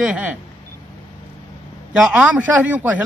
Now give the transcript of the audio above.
हैं। क्या आम शहरियों को?